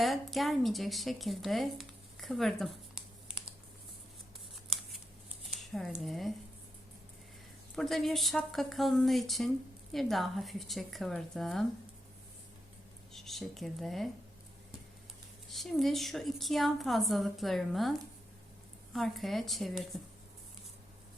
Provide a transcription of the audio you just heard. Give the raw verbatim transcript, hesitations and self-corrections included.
Gelmeyecek şekilde kıvırdım. Şöyle. Burada bir şapka kalınlığı için bir daha hafifçe kıvırdım. Şu şekilde. Şimdi şu iki yan fazlalıklarımı arkaya çevirdim.